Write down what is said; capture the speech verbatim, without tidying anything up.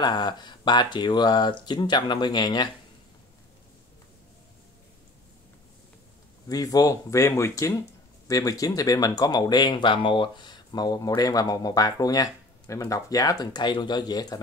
Là ba triệu chín trăm năm mươi ngàn nha. Vivo V mười chín, V mười chín thì bên mình có màu đen và màu màu màu đen và màu màu bạc luôn nha. Để mình đọc giá từng cây luôn cho dễ.